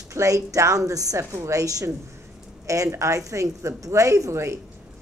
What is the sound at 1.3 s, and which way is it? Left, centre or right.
A woman's voice, right.